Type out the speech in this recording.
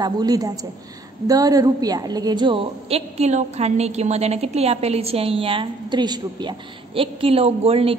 સાબુ લીધા છે. દર રૂપિયા, એટલે કે જો 1 કિલો ખાંડની કિંમત એને કેટલી આપેલી છે અહીંયા? 30 રૂપિયા. 1 કિલો ગોળની